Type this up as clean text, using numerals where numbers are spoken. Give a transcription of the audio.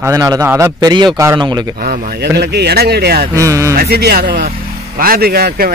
அதனால தான், அதான் பெரிய காரணம் உங்களுக்கு. ஆமாம், எங்களுக்கு இடம் கிடையாது, வசதி அதை பாதுகாக்க.